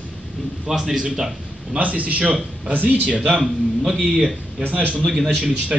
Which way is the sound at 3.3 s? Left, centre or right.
Centre.